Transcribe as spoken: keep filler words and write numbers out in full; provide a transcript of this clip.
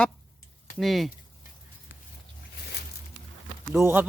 นี่ ดูครับ